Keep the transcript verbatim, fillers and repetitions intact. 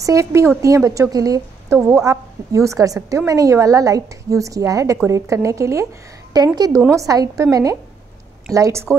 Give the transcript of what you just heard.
Safe भी होती हैं बच्चों के लिए, तो वो आप यूज़ कर सकते हो। मैंने ये वाला लाइट यूज़ किया है डेकोरेट करने के लिए। टेंट के दोनों साइड पे मैंने लाइट्स को।